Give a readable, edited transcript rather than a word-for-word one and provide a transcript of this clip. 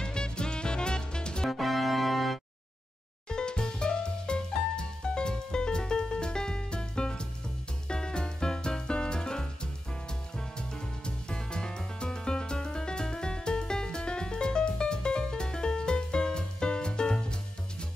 (no speech)